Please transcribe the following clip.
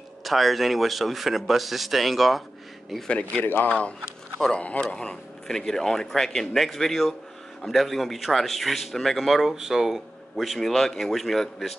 Tires anyway, so we finna bust this thing off and you finna get it hold on. Finna get it on and cracking. Next video, I'm definitely gonna be trying to stretch the Megamoto, so wish me luck and wish me luck this